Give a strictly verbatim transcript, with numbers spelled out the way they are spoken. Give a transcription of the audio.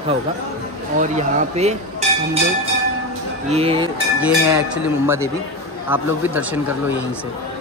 होगा। और यहाँ पे हम लोग ये ये है एक्चुअली मुंबा देवी, आप लोग भी दर्शन कर लो यहीं से।